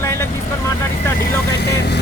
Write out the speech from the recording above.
లైన్లోకి తీసుకొని మాట్లాడిస్తా. డీలోకి అయితే.